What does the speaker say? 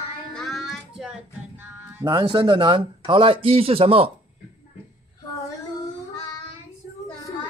男生的男。好，来，一是什么？